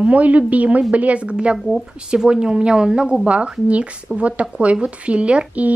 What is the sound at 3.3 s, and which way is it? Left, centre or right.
Speech, right.